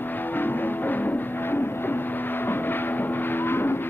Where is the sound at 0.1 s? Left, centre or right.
Left.